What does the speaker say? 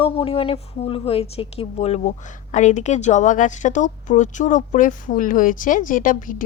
পরিমাণে ফুল হয়েছে কি বলবো। আর এদিকে জবা গাছটাতেও প্রচুর ওপরে ফুল হয়েছে, যেটা ভিডিও।